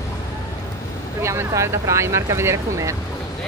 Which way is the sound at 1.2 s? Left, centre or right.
Right.